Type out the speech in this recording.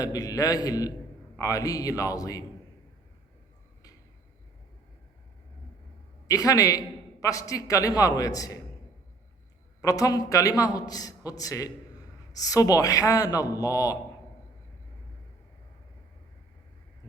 বিল্লাহিল আলিয়্যিল আযীম। এখানে পাঁচটি কালিমা রয়েছে। প্রথম কালিমা হচ্ছে সুবহানাল্লাহ।